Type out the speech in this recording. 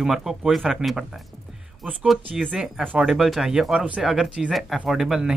को कोई फ़र्क नहीं पड़ता है, उसको चीज़ें अफोर्डेबल चाहिए और उसे अगर चीज़ें अफोर्डेबल नहीं।